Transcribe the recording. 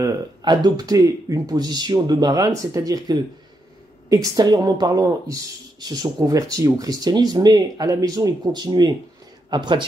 adopté une position de Maran, c'est-à-dire que, extérieurement parlant, ils se sont convertis au christianisme, mais à la maison, ils continuaient à pratiquer.